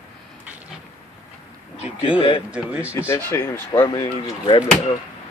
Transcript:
Did you get that? Delicious. Get that shit, him squirming and he just grabbed it up.